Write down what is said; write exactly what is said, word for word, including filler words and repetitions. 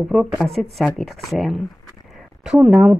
ვსაუბრობთ ასეთ საკითხზე. თუ.